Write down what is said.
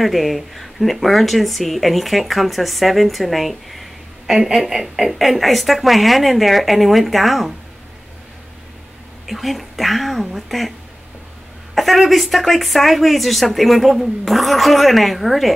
Saturday, an emergency, and he can't come till 7 tonight. And I stuck my hand in there and it went down. It went down. What that? I thought it would be stuck like sideways or something. It went and I heard it.